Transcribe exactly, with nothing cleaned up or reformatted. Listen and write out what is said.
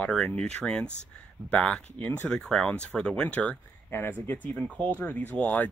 Water and nutrients back into the crowns for the winter. And as it gets even colder, these will